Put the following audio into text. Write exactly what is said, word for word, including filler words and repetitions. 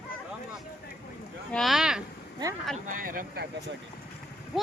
હા હે, હાલ. રમતા કબડ્ડી.